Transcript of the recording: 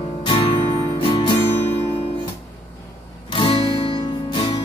(no speech)